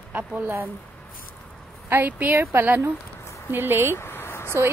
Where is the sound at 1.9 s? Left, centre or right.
Right.